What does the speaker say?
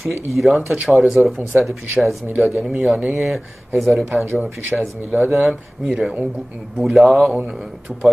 توی ایران تا 4500 پیش از میلاد، یعنی میانه 1005 پیش از میلاد هم می‌ره. اون بولا، اون توپای.